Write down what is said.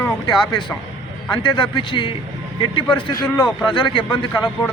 ఒకటి ఆపేసాం. అంతే తప్పించి ఎట్టి పరిస్థితుల్లో ప్రజలకు ఇబ్బంది కలగకూడదు.